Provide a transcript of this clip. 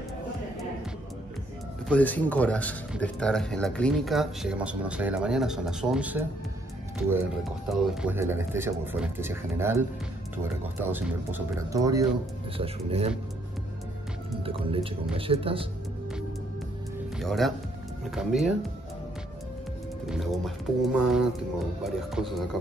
Después de 5 horas de estar en la clínica, llegué más o menos a 6 de la mañana, son las 11. Estuve recostado después de la anestesia, porque fue anestesia general. Estuve recostado haciendo el posoperatorio, desayuné un té con leche con galletas. Y ahora me cambié. Tengo una goma espuma, tengo varias cosas acá.